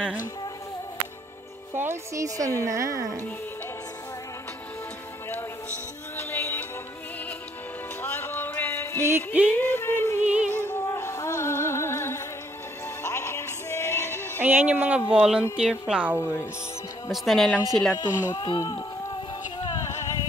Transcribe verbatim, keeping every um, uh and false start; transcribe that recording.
Fall season na. Be giving you my heart. Ayan yung mga volunteer flowers. Basta na lang sila tumutubo.